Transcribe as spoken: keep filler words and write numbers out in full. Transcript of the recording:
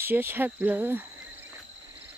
Xía sắp lỡ.